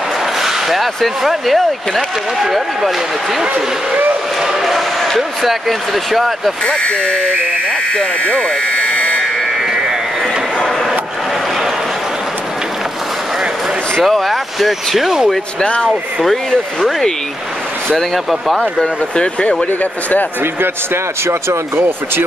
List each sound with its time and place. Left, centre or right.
0.4 s speech: centre
4.4 s a sound: centre
5.4 s speech: centre
6.9 s speech: left
7.9 s buzzer: left
14.0 s speech: centre
16.3 s speech: centre
17.9 s speech: centre
19.1 s speech: left
19.6 s speech: left